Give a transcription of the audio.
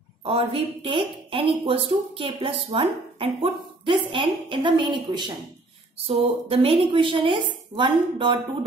Or we take n equals to k plus 1 and put this n in the main equation. So the main equation is 1.2.